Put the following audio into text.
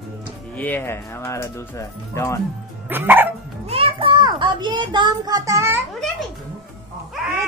ये है हमारा दूसरा डॉन। अब ये दाम खाता है। मुझे भी। ये।